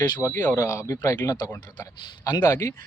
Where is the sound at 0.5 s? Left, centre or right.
Left.